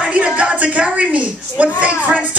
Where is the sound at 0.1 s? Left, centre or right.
Right.